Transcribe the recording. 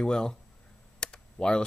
Will. Wireless.